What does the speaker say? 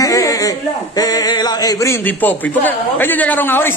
El brindis, Popi. Porque ellos llegaron ahora y